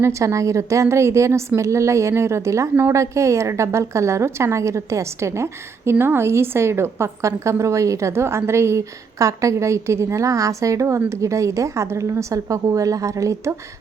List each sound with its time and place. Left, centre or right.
0.0 s a woman's voice: right